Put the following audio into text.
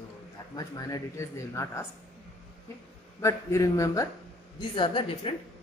So that much minor details they will not ask. Okay. But you remember, these are the different